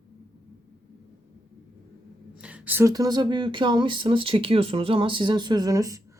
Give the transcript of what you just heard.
Sırtınıza bir yükü almışsınız, çekiyorsunuz ama sizin sözünüz